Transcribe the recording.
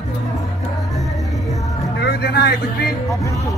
Interview देना है कुछ भी? हाँ, बिल्कुल।